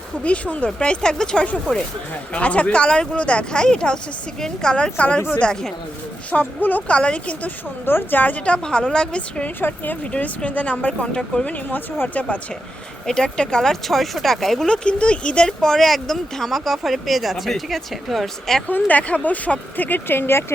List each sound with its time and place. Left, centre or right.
0.2 s a woman's voice: left
6.3 s speech: left
6.9 s a woman's voice: left
7.4 s a woman's voice: left
9.6 s a woman's voice: left; by 11.4 s centre
11.4 s a woman's voice: left
13.1 s speech: centre
14.7 s speech: left; by 18.6 s centre
18.7 s speech: left